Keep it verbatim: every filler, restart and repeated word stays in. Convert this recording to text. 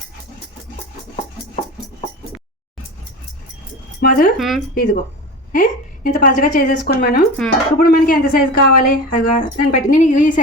మధు, ఇదిగో, ఏ ఇంత పలచగా చేసేసుకొని మనం ఇప్పుడు మనకి ఎంత సైజు కావాలి అదిగో దాన్ని బట్టి నేను ఈ.